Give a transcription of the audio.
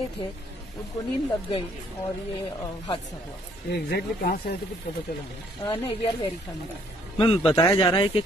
थे, उनको नींद लग गई और ये हादसा हुआ। ये एग्जैक्टली कहाँ से है तो कुछ पता चला नहीं? नहीं, we are verifying. Ma'am, बताया जा रहा है कि।